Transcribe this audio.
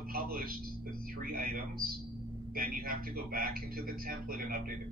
Published the three items, then you have to go back into the template and update the